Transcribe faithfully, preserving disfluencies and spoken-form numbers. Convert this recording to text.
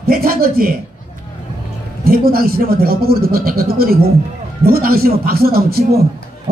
괜찮겠지? 대꾸 당기 싫으면 대가 뽀글이도 끄덕끄덕거리고 요거 당기 싫으면 박수라도 한번 치고.